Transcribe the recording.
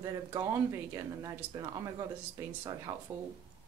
That have gone vegan and they've just been like, oh my god, this has been so helpful.